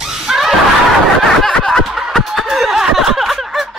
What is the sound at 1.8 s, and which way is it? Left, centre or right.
Snicker, centre.